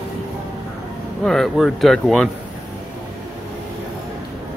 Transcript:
All right, we're at deck one.